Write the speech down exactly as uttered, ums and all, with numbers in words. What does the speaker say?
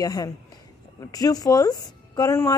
है। True false. Karan.